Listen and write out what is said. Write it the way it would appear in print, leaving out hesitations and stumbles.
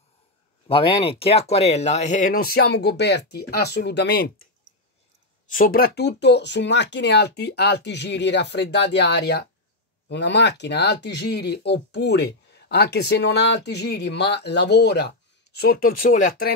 Va bene, che acquarella, e non siamo coperti assolutamente, soprattutto su macchine alti giri raffreddate aria. Una macchina alti giri, oppure anche se non ha alti giri ma lavora sotto il sole a 30